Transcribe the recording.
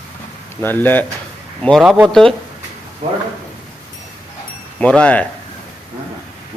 നല്ല മൊറ പോത്ത്, മൊറ.